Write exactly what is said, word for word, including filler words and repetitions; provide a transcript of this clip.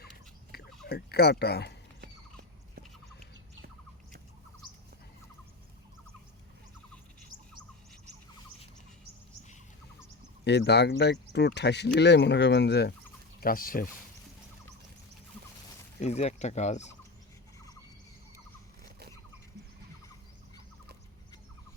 কাটা। এই দাগটা একটু ঠাসি দিলেই মনে করবেন যে কাজ শেষ। এই যে একটা কাজ।